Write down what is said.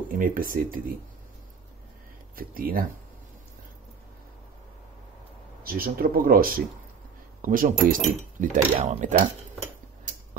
I miei pezzetti di fettina. Se sono troppo grossi, come sono questi, li tagliamo a metà.